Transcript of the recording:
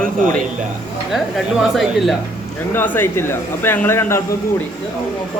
കൂടി. 2 മാസമായിട്ടില്ല, 2 മാസമായിട്ടില്ല. അപ്പൊ ഞങ്ങള് രണ്ടാൾക്കും കൂടി.